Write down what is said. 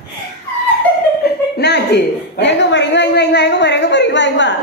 என்னாச்சு? எங்க போறீங்க? இங்க வா, இங்க வா, எங்க போறீங்க? எங்க போறீங்க? வா, இங்க வா.